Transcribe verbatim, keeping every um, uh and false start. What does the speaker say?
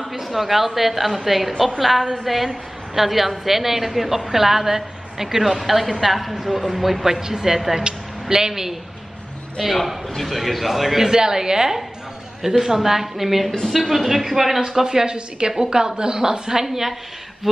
Lampjes nog altijd aan het opladen zijn. En als die dan zijn eigenlijk weer opgeladen, dan kunnen we op elke tafel zo een mooi potje zetten. Blij mee. Hey. Ja, het ziet er gezellig uit. Gezellig, hè? Het is vandaag niet meer super druk geworden als koffiehuis, dus ik heb ook al de lasagne.